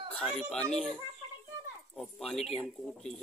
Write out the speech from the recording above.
खारी पानी है और पानी की हमको।